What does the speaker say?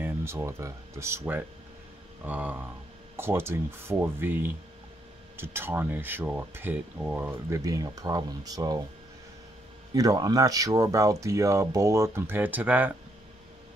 Or the sweat causing 4V to tarnish or pit or there being a problem. So, you know, I'm not sure about the Bowler compared to that.